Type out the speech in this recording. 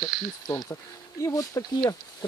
И солнца. И вот такие.